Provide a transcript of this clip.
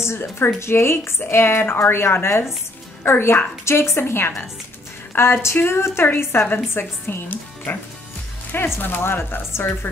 For Jake's and Ariana's, or yeah, Jake's and Hannah's. 237.16. Okay. I spent a lot of those. Sorry for